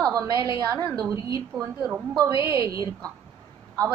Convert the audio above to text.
அவ மேலேயான அந்த ஒரு ஈர்ப்பு வந்து ரொம்பவே இருக்கான். அவ.